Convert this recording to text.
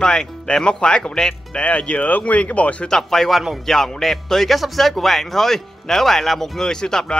Đoàn, để móc khóa cũng đẹp, để ở giữa nguyên cái bộ sưu tập vây quanh vòng tròn cũng đẹp, tùy cách sắp xếp của bạn thôi. Nếu bạn là một người sưu tập đồ.